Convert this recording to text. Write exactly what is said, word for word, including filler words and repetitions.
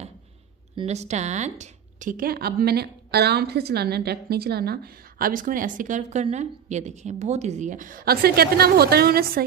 Understand? ठीक है, अब मैंने आराम से चलाना है, डायरेक्ट नहीं चलाना। अब इसको मैंने ऐसे कर्व करना है, ये देखें बहुत इजी है। अक्सर कहते हैं ना वो होता है, उन्होंने सही।